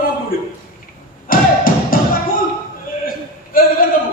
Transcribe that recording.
এই, দরজা খুল। এই দোকান।